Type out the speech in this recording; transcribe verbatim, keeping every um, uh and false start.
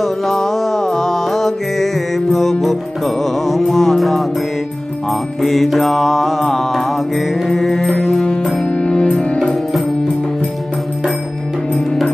লাগে প্রভু তোমা লাগে আঁখি জাগে।